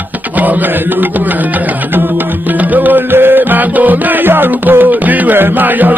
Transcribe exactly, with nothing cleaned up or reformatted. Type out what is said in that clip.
Ọmọ ìlú kúmẹ̀lẹ́ àlówó lé. Lówó lé màgbò mi yọrùkọ níwẹ̀ má yọrùkọ.